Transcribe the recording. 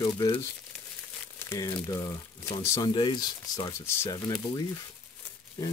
Showbiz. And it's on Sundays. It starts at 7, I believe. And